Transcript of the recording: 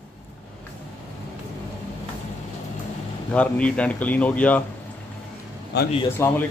घर neat and clean हो गया। हाँ जी, अस्सलाम वालेकुम।